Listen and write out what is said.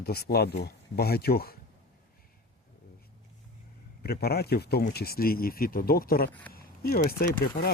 До складу багатьох препаратів, в тому числі і фітодоктора. І ось цей препарат.